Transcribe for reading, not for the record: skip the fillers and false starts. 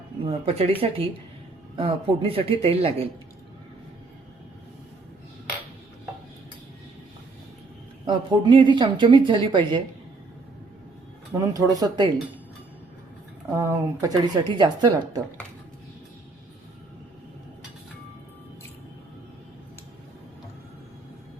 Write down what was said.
पचडीसाठी फोडणीसाठी तेल लागेल. फोडणी आधी चमचमीत झाली पाहिजे म्हणून थोडंसं तेल पचडीसाठी जास्त लागतं.